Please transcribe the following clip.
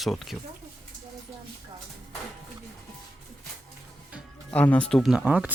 А наступна акція.